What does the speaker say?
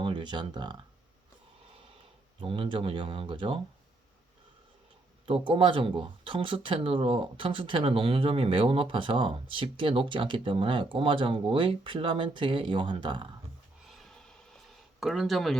유지한다. 녹는 점을 이용한 거죠. 또 꼬마전구, 텅스텐은 녹는 점이 매우 높아서 쉽게 녹지 않기 때문에 꼬마전구의 필라멘트에 이용한다. 끓는 점을